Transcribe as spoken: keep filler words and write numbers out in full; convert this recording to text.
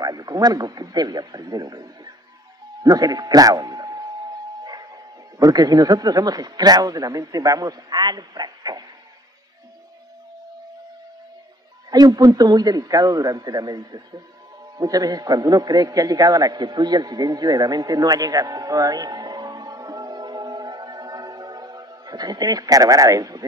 Como algo que debe aprender o vencer. No ser esclavo de la mente. Porque si nosotros somos esclavos de la mente, vamos al fracaso. Hay un punto muy delicado durante la meditación. Muchas veces cuando uno cree que ha llegado a la quietud y al silencio de la mente, no ha llegado todavía. Entonces debe escarbar adentro.